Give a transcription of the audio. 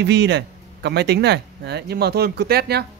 Tivi này, cả máy tính này. Đấy, nhưng mà thôi cứ test nhá.